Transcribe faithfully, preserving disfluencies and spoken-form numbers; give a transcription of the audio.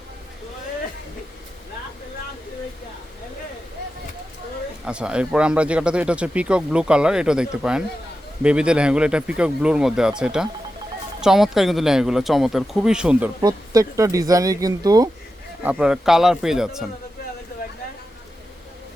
আচ্ছা, এরপর আমরা যে কালারটা, এটা হচ্ছে peacock blue colour, এটাও দেখতে পারেন। বেবিদের লেহেঙ্গাগুলো, এটা পিকক ব্লুর মধ্যে আছে। এটা চমৎকার কিন্তু লেহেঙ্গাগুলো, চমৎকার, খুবই সুন্দর। প্রত্যেকটা ডিজাইনের কিন্তু আপনারা কালার পেয়ে যাচ্ছেন।